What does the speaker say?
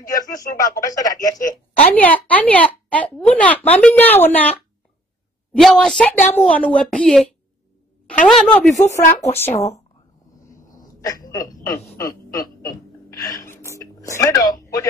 Deɛ firi soro ba nkɔbɛhyɛ dadeɛ kyɛ. Ɛneɛ Muna maame nyaa wo na deɛ wɔhyɛ dan mu wɔ no wapue. Ahwɛ na obi foforɔ akɔhyɛ hɔ. Medɔ.